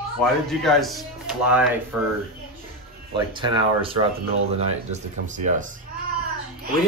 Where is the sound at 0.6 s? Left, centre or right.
Centre.